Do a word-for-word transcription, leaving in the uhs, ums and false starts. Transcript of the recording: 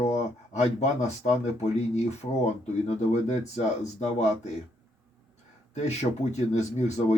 Ганьба настане по лінії фронту і не доведеться здавати те, що Путін не зміг завоювати.